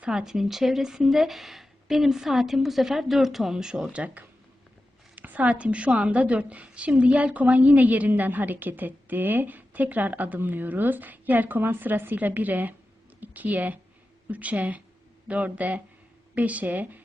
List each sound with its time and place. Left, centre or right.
0.0 s a woman's voice: centre